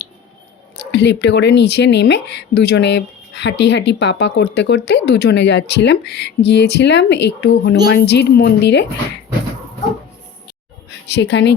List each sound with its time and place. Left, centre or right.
0.8 s speech: left
10.8 s speech: left